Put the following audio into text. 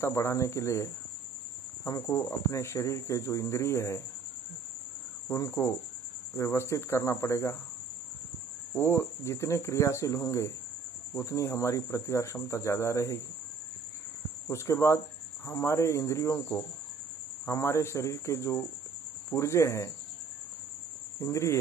बढ़ाने के लिए हमको अपने शरीर के जो इंद्रिय है उनको व्यवस्थित करना पड़ेगा। वो जितने क्रियाशील होंगे उतनी हमारी प्रतिकार क्षमता ज़्यादा रहेगी। उसके बाद हमारे इंद्रियों को, हमारे शरीर के जो पुर्जे हैं, इंद्रिय।